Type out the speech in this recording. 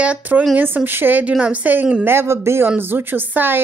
Throwing in some shade, you know what I'm saying? Never be on Zuchu's side.